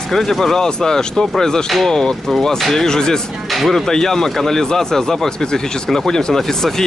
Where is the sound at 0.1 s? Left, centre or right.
Centre.